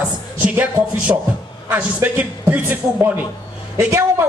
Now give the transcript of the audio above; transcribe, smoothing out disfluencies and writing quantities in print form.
She get coffee shop and she's making beautiful money. E get woman.